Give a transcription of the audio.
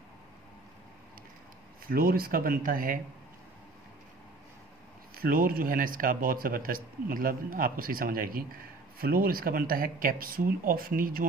Floor इसका बनता है, फ्लोर जो है ना इसका बहुत ज़बरदस्त, मतलब आपको सही समझ आएगी। फ्लोर इसका बनता है capsule of knee.